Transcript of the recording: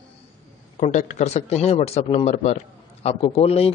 Contact कर सकते हैं व्हाट्सएप नंबर पर। आपको कॉल नहीं।